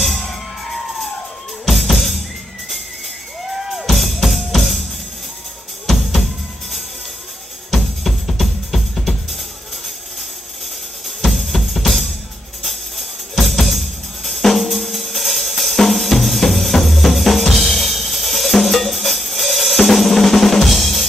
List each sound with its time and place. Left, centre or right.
0.0 s music: centre
1.7 s drum: centre
3.7 s drum kit: centre
7.7 s music: centre
11.1 s drum kit: centre
12.6 s music: centre